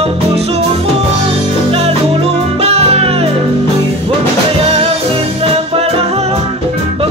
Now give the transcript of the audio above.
Ang puso mo nalulumbay. Huwag sayangin ang panahon.